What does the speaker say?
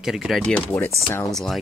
Get a good idea of what it sounds like.